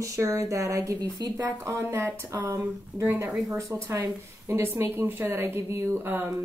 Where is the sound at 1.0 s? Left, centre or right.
Right.